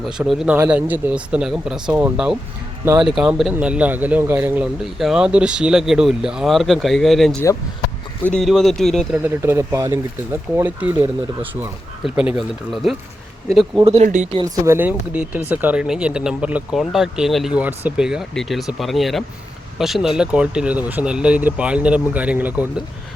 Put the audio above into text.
പശു ഒരു 4-5 ദിവസത്തിനകം പ്രസവം ഉണ്ടാവും. 4 കാമ്പിനും നല്ല അകലവും കാര്യങ്ങളുണ്ട്. യാതൊരു ശീലക്കേടും ഇല്ല. ആർക്കും കൈകാര്യം ചെയ്യാം. ഒരു 20 to 22 litre വരെ പാലും കിട്ടുന്ന ക്വാളിറ്റിയിൽ വരുന്ന ഒരു പശുവാണ് വിൽപ്പനയ്ക്ക് വന്നിട്ടുള്ളത്. ഇതിന്റെ കൂടുതൽ ഡീറ്റെയിൽസ്, വിലയും ഡീറ്റെയിൽസൊക്കെ അറിയണമെങ്കിൽ എന്റെ നമ്പറിൽ കോൺടാക്ട് ചെയ്യുക, അല്ലെങ്കിൽ വാട്സപ്പ് ചെയ്യുക, ഡീറ്റെയിൽസ് പറഞ്ഞു തരാം. പശു നല്ല ക്വാളിറ്റിയിൽ വരുന്ന പശു, നല്ല രീതിയിൽ പാൽ ഞരമ്പും കാര്യങ്ങളൊക്കെ ഉണ്ട്.